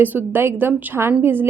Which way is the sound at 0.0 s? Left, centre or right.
Right.